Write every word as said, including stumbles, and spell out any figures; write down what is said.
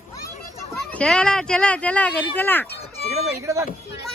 चला चला चला, घरी चला. इकडे बघ, इकडे बघ.